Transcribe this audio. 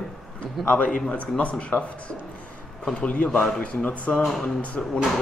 aber eben als Genossenschaft, kontrollierbar durch die Nutzer und ohne